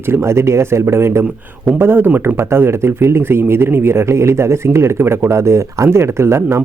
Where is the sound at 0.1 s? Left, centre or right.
Right.